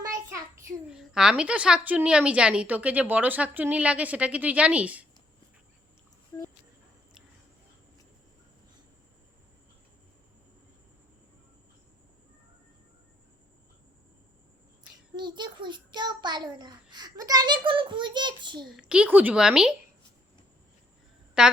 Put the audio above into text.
শাকচুন্নি। আমি তো শাকচুন্নি আমি জানি, তোকে যে বড় শাকচুন্নি লাগে সেটা কি তুই জানিস? নিজে খুঁজতেও পারো না, আমি তো অনেকক্ষণ খুঁজেছি। কি খুঁজবো আমি?